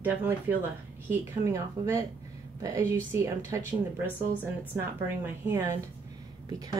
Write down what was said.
Definitely feel the heat coming off of it, but as you see, I'm touching the bristles and it's not burning my hand because